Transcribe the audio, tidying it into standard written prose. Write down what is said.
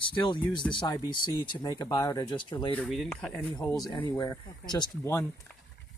Still use this IBC to make a biodigester later. We didn't cut any holes anywhere, just one.